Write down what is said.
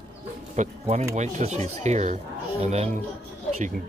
But why don't you wait till she's here, and then she can.